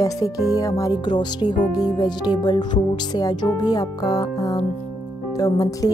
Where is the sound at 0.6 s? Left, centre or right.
Centre.